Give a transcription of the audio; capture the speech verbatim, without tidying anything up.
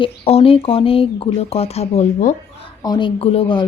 অনেক অনেকগুলো কথা বলবো, অনেকগুলো গল্প।